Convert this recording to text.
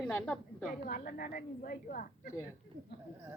நான் என்ன சரி, வரலன்னா நீ போயிட்டு வா. சரி.